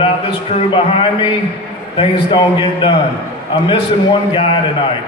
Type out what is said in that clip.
Without this crew behind me, things don't get done. I'm missing one guy tonight.